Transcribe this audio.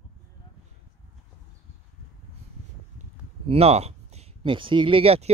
Na, még Szigliget.